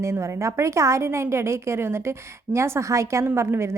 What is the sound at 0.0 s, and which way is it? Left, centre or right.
A woman's voice, right.